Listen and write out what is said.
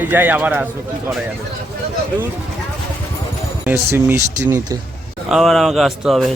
যাই আবার আসবো, কি করা যাবে। এসছি মিষ্টি নিতে, আবার আমাকে আসতে হবে।